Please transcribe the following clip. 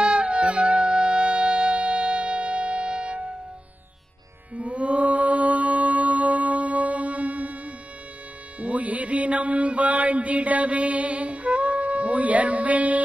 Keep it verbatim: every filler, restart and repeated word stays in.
உயிரினம் வாழ்ந்திடவே உயர்வெல்.